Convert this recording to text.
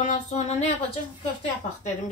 Ondan sonra ne yapacağım? Köfte yapak dedim.